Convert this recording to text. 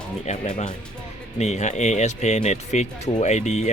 มีแอปอะไรบ้าง นี่ฮะ AIS Play Netflix True ID.